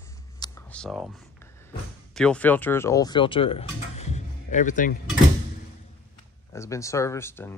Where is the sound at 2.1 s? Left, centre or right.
Centre.